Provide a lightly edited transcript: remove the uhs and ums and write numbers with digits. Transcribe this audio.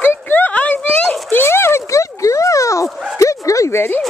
Good girl, Ivy. Yeah, good girl. Good girl. You ready?